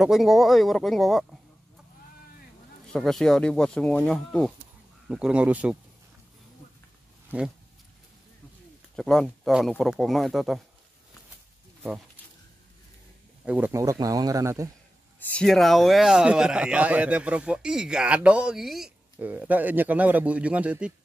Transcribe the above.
Urek uing bawa euy, urek uing bawa. Spesial dibuat semuanya tuh. Nu keur ngarusup. Ya. Ceklan, tah nu performna eta tah. Tah. Ayo urekna urek naon ngaranna teh? Sirawel baraya ya teh propo. Ih gado gi. Eta nyekelna udah ujungan saeutik.